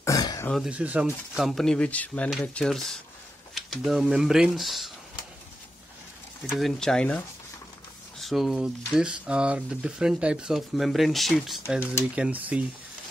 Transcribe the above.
This is some company which manufactures the membranes. It is in China. So these are the different types of membrane sheets, as we can see.